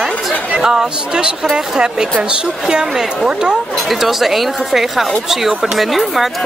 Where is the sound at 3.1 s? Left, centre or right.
Centre.